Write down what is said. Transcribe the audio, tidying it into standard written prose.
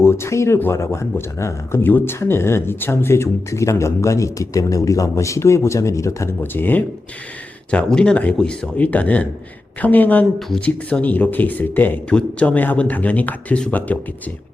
차이를 구하라고 한 거잖아. 그럼 요 차는 이차함수의 종특이랑 연관이 있기 때문에 우리가 한번 시도해 보자면 이렇다는 거지. 자, 우리는 알고 있어. 일단은 평행한 두 직선이 이렇게 있을 때 교점의 합은 당연히 같을 수밖에 없겠지.